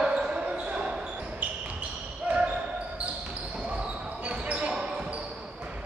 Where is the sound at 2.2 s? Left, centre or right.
Right.